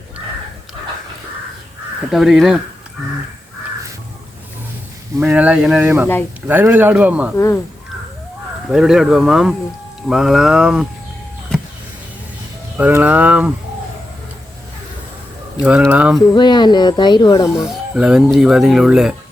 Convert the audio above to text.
கரெக்டாக இருக்கிறேன். உண்மை நல்லா என்ன தெரியுமா? தயிரோட சாப்பிடுவாம்மா. தயிரோட சாப்பிடுவாம்மா. வாங்கலாம், பாருங்களாம், இங்க பாருங்களாம். சுவையான தயிர் வடமா. நல்லா வெந்திரிக்கு பார்த்தீங்களா உள்ள.